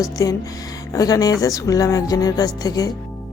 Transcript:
বসতেন। ওইখানে এসে শুনলাম একজনের কাছ থেকে।